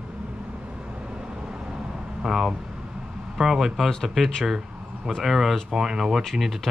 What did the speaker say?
I'll probably post a picture with arrows pointing to what you need to